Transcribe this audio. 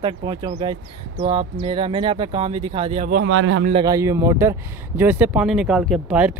तक पहुँचा हूँ गाइस। तो आप मैंने अपना काम भी दिखा दिया। वो हमने लगाई हुई मोटर जो इससे पानी निकाल के बाहर।